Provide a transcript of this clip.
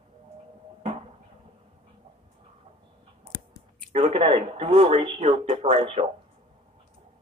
You're looking at a dual ratio differential.